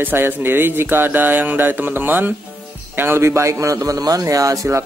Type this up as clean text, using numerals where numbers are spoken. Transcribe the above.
Saya sendiri. Jika ada yang dari teman-teman yang lebih baik menurut teman-teman ya silakan.